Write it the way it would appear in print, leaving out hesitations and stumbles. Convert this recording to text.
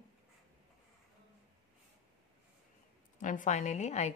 And finally I